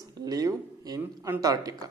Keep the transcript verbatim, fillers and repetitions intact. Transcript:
Live in Antarctica.